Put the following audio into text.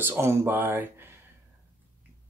It's owned by